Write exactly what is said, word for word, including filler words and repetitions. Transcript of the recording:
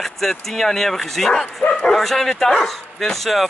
Echt uh, tien jaar niet hebben gezien. Maar we zijn weer thuis. Dus uh,